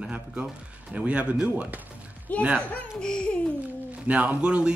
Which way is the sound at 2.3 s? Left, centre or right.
Left.